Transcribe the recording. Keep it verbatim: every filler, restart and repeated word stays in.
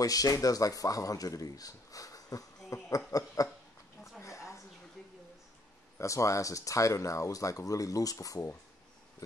Shay does like five hundred of these. Damn. That's why her ass is ridiculous. That's why her ass is tighter now. It was like really loose before.